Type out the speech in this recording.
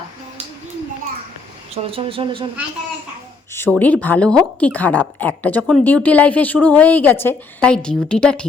চলো চলো চলো চলো। শরীর ভালো হোক কি খারাপ, একটা যখন ডিউটি লাইফে শুরু হয়েই গেছে, তাই ডিউটিটা ঠিক।